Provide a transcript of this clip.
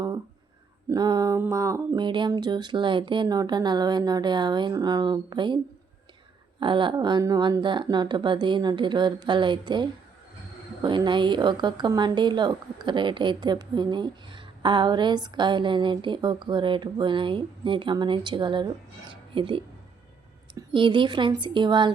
మా మీడియం జ్యూస్లో అయితే 140, 150, 130 అలా 100, 110, 120 రూపాయలు అయితే పోయినాయి. ఒక్కొక్క మండీలో ఒక్కొక్క రేట్ అయితే పోయినాయి. యావరేజ్ కాయలు అనేటివి ఒక్కొక్క రేటు పోయినాయి, మీరు గమనించగలరు. ఇది ఫ్రెండ్స్ ఇవాళ.